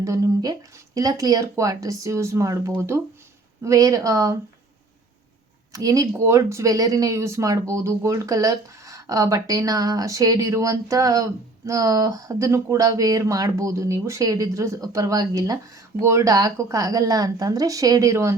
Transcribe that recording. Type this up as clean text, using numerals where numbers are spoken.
ನಿಮಗೆ, ಇಲ್ಲ clear quartz use ಮಾಡ್ಬೋದು. Wear any gold ಜ್ಯುವೆಲರಿನ use ಮಾಡ್ಬೋದು. ಗೋಲ್ಡ್ ಕಲರ್ ಬಟ್ಟೆನ ಶೇಡ್ ಇರುವಂಥ ಅದನ್ನು ಕೂಡ ವೇರ್ ಮಾಡ್ಬೋದು ನೀವು. ಶೇಡ್ ಇದ್ರೂ ಪರವಾಗಿಲ್ಲ. ಗೋಲ್ಡ್ ಹಾಕೋಕ್ಕಾಗಲ್ಲ ಅಂತಂದರೆ ಶೇಡ್ ಇರುವಂಥ.